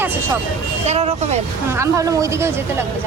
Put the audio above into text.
আছে সব। 13 রকমের। আমি ভাবলাম ওইদিকেও যেতে লাগবে।